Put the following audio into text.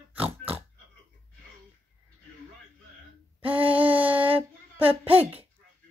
Peppa Pig.